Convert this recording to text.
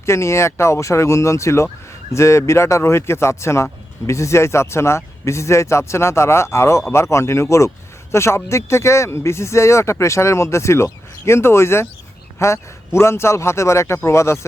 নিয়ে একটা অবসরের গুঞ্জন ছিল যে বিরাট আর রোহিতকে চাচ্ছে না বিসিসিআই, চাচ্ছে না বিসিসিআই, চাচ্ছে না তারা আরও আবার কন্টিনিউ করুক। তো সব দিক থেকে বিসিসিআইও একটা প্রেশারের মধ্যে ছিল। কিন্তু ওই যে হ্যাঁ, পুরান চাল ভাতে বারে একটা প্রবাদ আছে।